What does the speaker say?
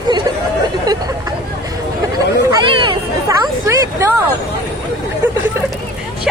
আরে, sound sweet, no?